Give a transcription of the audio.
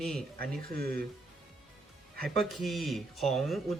นี่อันนี้คือ Hyper Key ของอุล